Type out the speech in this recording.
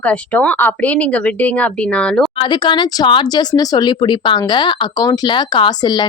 கஷ்டம். அப்படியே நீங்கள் விடுறீங்க அப்படின்னாலும் அதுக்கான சார்ஜஸ்னு சொல்லி பிடிப்பாங்க. அக்கௌண்ட்டில் காசு இல்லை.